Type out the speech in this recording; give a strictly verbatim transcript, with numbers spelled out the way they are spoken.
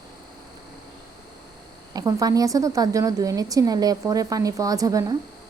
এখন পানি আছে তো তার জন্য ধুয়ে নিচ্ছি, নাহলে পরে পানি পাওয়া যাবে না।